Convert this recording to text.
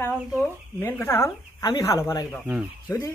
কাৰণটো মেইন কথা হ'ল আমি ভাল হ'ব লাগিব। যদি।